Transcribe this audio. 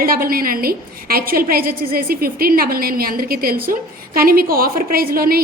99 అండి. Actual price వచ్చేసేసి 1599, మీ అందరికీ తెలుసు. కానీ మీకు ఆఫర్ ప్రైస్లోనే.